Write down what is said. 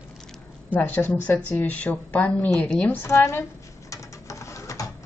Да, сейчас мы, кстати, еще померяем с вами.